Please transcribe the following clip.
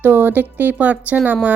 তো দেখতেই পাচ্ছেন আমার।